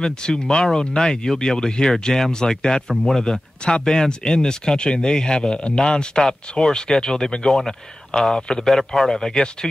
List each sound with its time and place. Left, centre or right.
0.0 s speech: centre
2.9 s speech: centre
3.2 s speech: centre